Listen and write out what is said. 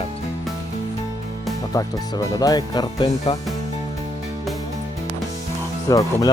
Отак то все виглядає, картинка. Все, акумулятор.